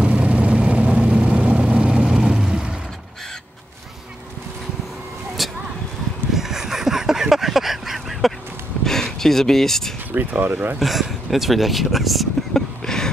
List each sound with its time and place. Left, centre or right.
0.0 s vehicle: right
5.4 s vehicle: centre
6.3 s a sound: centre
8.8 s speech: centre
10.1 s speech: right
10.8 s speech: centre
12.5 s a sound: centre